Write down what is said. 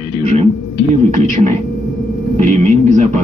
Режим или выключены. Ремень безопасности.